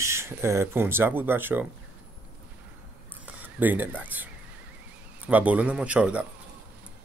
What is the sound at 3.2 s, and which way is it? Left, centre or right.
Speech, centre.